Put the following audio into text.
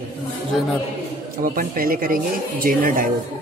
Jenner. अब अपन पहले करेंगे जेनर डायोड।